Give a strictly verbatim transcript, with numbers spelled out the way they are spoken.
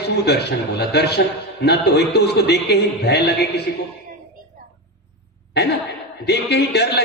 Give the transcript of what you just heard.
सुदर्शन बोला। दर्शन ना तो एक तो उसको देख के ही भय लगे किसी को, है ना, देख के ही डर लगे।